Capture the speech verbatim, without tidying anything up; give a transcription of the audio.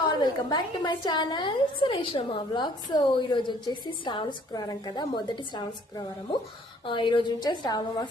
All welcome back to my channel Suresh Rama vlog. So ఈరోజు వచ్చేసి శ్రావణ శుక్రవారం కదా, మొదటి శ్రావణ శుక్రవారము. ఆ, ఈరోజు నుంచే శ్రావణ మాసం.